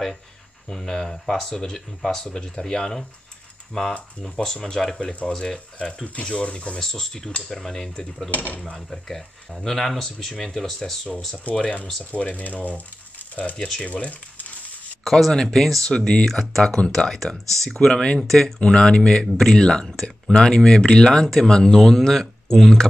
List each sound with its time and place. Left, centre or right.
0.7 s speech: centre
6.8 s speech: centre
8.3 s speech: left
8.7 s speech: centre
12.0 s speech: left
15.0 s speech: centre
18.6 s speech: centre